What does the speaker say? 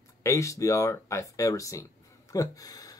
HDR I've ever seen.